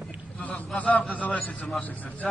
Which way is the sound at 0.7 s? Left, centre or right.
Left.